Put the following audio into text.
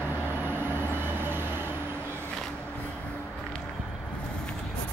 (no speech)